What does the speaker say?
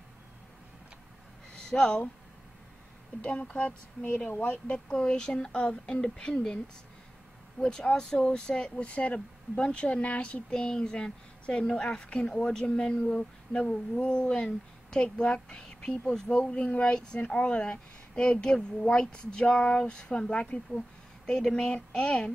So, the Democrats made a white Declaration of Independence, which also said a bunch of nasty things and said no African origin men will never rule and take black people's voting rights and all of that. They would give whites jobs from black people. They demand, and